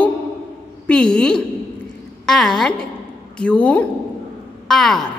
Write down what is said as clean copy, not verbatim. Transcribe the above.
P and Q R.